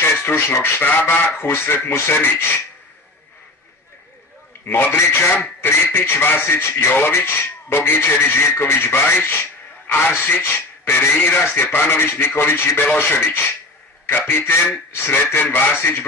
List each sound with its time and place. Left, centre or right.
0.0 s speech: left
1.5 s speech: left
4.6 s speech: left